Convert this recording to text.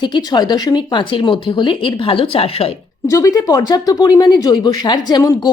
থেকে 6.5-এর মধ্যে হলে এর ভালো চাষ হয়। জমিতে পর্যাপ্ত পরিমাণে জৈব সার যেমন।